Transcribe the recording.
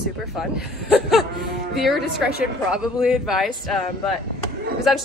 Super fun. Viewer discretion probably advised, but it was.